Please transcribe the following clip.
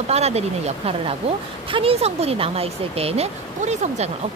빨아들이는 역할을 하고, 탄닌 성분이 남아있을 때에는 뿌리 성장을